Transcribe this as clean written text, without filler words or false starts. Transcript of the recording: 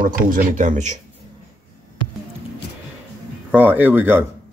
Want to cause any damage. Right, here we go.